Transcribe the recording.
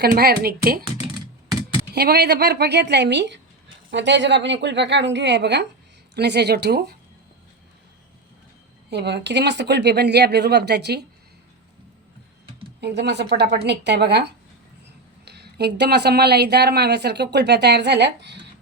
बाहेर निघते. हे बघा, इथं बर्फ घेतलाय मी. आता याच्यात आपण हे कुल्फ्या काढून घेऊया बघा आणि त्याच्यावर ठेवू. हे बघा, किती मस्त कुल्फी बनली आपली रुबाबदाची. एकदम असं पटापट निघताय बघा. एकदम असं मलाईदार माव्यासारख्या कुल्फ्या तयार झाल्यात.